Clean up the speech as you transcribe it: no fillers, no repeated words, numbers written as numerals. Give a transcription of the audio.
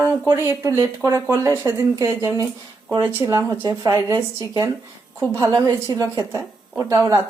করি একটু লেট করে করলে, সেদিনকে যেমনি করেছিলাম হচ্ছে fried rice chicken, খুব ভালো হয়েছিল খেতে, ওটাও রাতে।